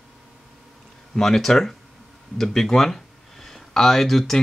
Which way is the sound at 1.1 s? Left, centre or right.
Centre.